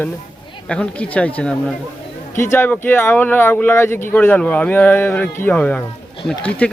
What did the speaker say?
এখন কি চাইছেন আপনারা? কি চাইবো, কে আগুন লাগাইছে কি করে জানবো আমি? আর এবারে কি হবে এখন? মানে কি থেকে?